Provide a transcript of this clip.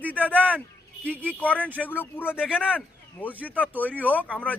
দিতে দেন, কি কি করেন সেগুলো পুরো দেখে নেন। মসজিদটা তৈরি হোক, আমরা।